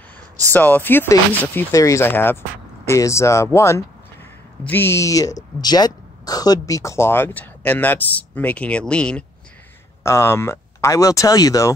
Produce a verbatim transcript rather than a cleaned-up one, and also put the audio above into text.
So a few things, a few theories I have is, uh, one, the jet could be clogged, and that's making it lean. Um, I will tell you, though,